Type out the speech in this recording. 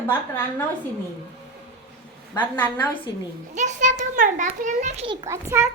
ভাত রান্না হয়েছে নি? ভাত রান্না হয়েছে নি? তোমার বাপের নাকি কথা।